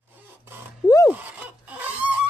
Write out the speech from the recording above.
Woo!